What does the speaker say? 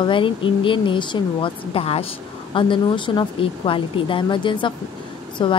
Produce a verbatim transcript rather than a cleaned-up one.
Sovereign Indian nation was dash on the notion of equality. The emergence of sovereign.